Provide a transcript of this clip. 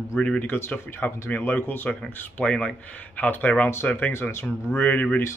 Really, really good stuff which happened to me at local, so I can explain like how to play around certain things, and some really, really